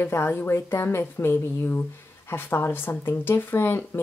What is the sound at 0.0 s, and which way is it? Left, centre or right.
Speech, left.